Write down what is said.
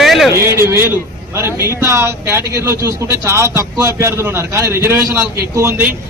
7,000. మరి మిగతా కేటగిరీలో చూసుకుంటే చాలా తక్కువ అభ్యర్థులు ఉన్నారు, కానీ రిజర్వేషన్ వాళ్ళకి ఎక్కువ ఉంది.